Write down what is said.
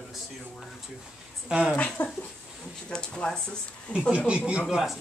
To see a word or two. You got the glasses? No glasses.